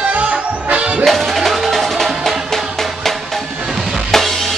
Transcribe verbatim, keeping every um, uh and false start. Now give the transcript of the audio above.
Veracruz.